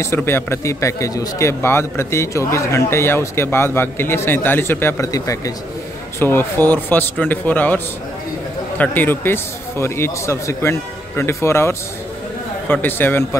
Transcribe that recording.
रुपया प्रति पैकेज। उसके बाद प्रति 24 घंटे या उसके बाद भाग के लिए 47 रुपया प्रति package. So for first 24 hours 30 rupees, for each subsequent 24 hours 47 per।